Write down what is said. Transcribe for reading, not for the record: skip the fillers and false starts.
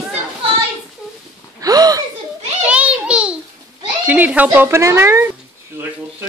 Surprise! This is a baby! Do you need help opening her? She's like, well,